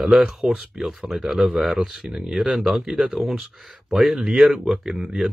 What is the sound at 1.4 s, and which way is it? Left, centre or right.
Speech, centre.